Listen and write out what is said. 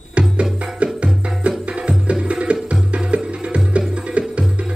(no speech)